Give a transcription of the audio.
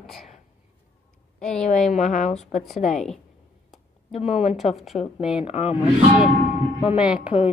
Anyway, in my house, but today, the moment of truth, man. Oh my shit, my macro.